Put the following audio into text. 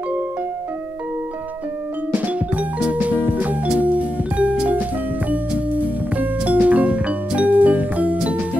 (no speech)